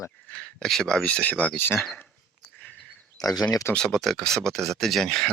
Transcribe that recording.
Jak się bawić, to się bawić, nie? Także nie w tą sobotę, tylko w sobotę za tydzień.